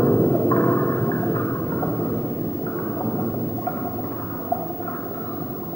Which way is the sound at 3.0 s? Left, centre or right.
Centre.